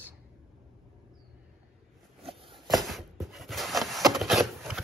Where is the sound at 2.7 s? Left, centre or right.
Centre.